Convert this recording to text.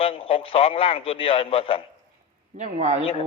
บิ่ง 62 ล่างตัวเดียวเห็นบ่ซั่น ยังว่าอยู่